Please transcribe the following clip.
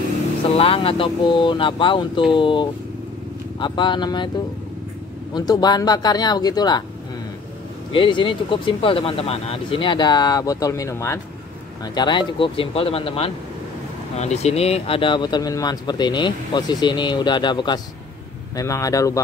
selang ataupun apa untuk apa namanya itu, untuk bahan bakarnya begitulah. Jadi di sini cukup simpel teman-teman. Nah, di sini ada botol minuman. Nah, caranya cukup simpel teman-teman. Nah, di sini ada botol minuman seperti ini. Posisi ini udah ada bekas, memang ada lubang.